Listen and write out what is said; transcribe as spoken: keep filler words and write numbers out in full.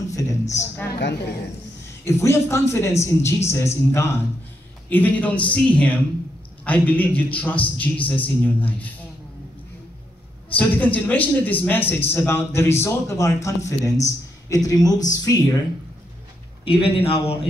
Confidence. Confidence. If we have confidence in Jesus, in God, even you don't see Him, I believe you trust Jesus in your life. So the continuation of this message is about the result of our confidence. It removes fear, even in our.